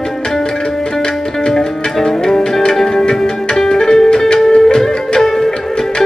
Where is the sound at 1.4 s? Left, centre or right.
Centre.